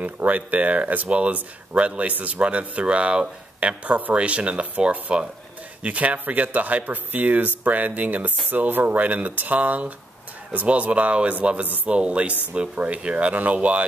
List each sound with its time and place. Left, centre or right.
0.0 s a man's voice: right